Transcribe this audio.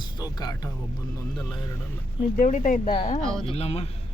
ಕಾಟ ಒಬ್ಬಂದೊಂದಲ್ಲ ಎರಡಲ್ಲ. ನಿದ್ದೆ ಹೊಡಿತಾ ಇದ್ದ? ಇಲ್ಲಮ್ಮ.